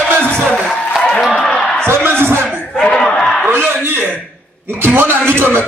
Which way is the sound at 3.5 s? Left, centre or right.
Right.